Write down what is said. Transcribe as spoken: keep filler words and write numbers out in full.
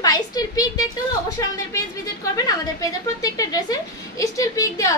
বা still pick দেখতে হলে অবশ্যই আমাদের পেজ ভিজিট করবেন। আমাদের পেজে প্রত্যেকটা ড্রেসের স্টিল পিক দেওয়া।